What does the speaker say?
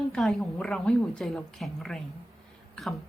างกายของเราให้หัวใจเราแข็งแรง คำ